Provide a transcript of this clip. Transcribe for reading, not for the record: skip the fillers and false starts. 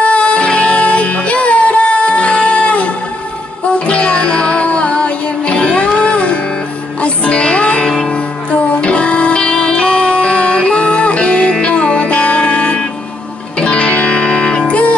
ゆら僕らの夢や明日は止まらないのだ。